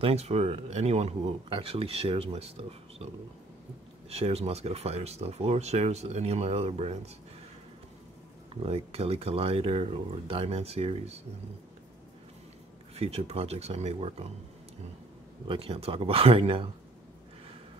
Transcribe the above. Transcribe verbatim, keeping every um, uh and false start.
Thanks for anyone who actually shares my stuff. So shares Mascara Fighter stuff or shares any of my other brands like Kelly Collider or Diamond Series and future projects I may work on. You know, I can't talk about right now.